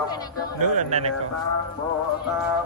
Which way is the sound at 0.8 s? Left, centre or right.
Centre.